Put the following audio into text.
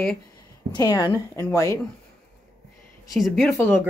Tan, and white. She's a beautiful little girl.